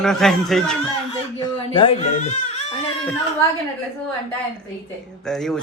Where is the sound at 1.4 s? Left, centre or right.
Centre.